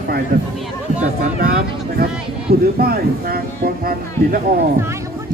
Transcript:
ฝ่ายจัดสรรน้ำนะครับผู้ถือป้ายนางพรพันธ์ปิละอ.